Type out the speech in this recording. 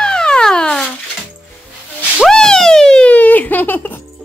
Whee!